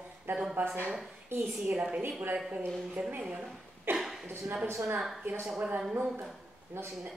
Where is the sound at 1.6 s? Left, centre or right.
Right.